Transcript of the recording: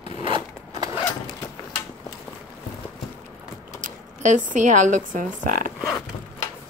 Let's see how it looks inside.